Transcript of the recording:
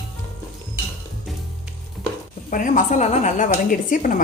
பாருங்கள், மசாலாலாம் நல்லா வதங்கிடுச்சு. இப்போ நம்ம